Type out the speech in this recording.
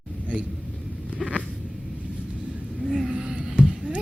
Hey.